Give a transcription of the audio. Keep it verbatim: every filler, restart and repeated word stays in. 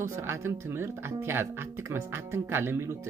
ስርዓትም ትምህርት አትያዝ፣ አትቅመስ፣ አትንካ ለሚሉት።